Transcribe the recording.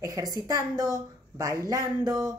Ejercitando, bailando.